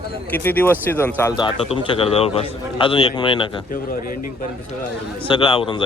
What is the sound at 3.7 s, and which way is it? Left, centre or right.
Speech, left.